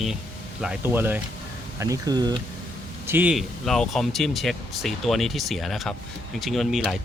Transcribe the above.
หลายตัวเลย อันนี้คือ ที่เราคอมจิ้มเช็ค 4 ตัวนี้ที่เสียนะครับ จริงๆมันมีหลาย